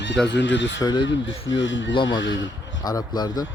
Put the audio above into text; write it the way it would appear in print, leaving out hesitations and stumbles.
Biraz önce de söyledim, düşünüyordum, bulamadıydım Araplarda.